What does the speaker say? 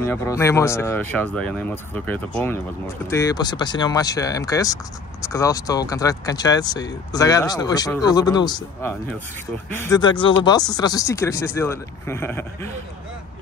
Я просто На эмоциях. Сейчас, да, я на эмоциях только это помню, возможно. Ты после последнего матча МКС сказал, что контракт кончается, и загадочно очень улыбнулся. А, нет, что? Ты так заулыбался, сразу стикеры все сделали.